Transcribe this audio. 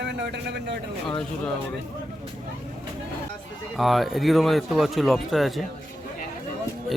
250 টাকা করে। আর এদিকে তোমরা দেখতে পাচ্ছ লবস্টার আছে।